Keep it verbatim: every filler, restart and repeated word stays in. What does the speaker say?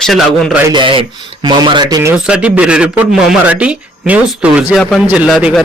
लागून राहिले आहे. म मराठी न्यूज साठी ब्युरो रिपोर्ट, म मराठी न्यूज, तुळजी. आपण जिल्हाधिकारी.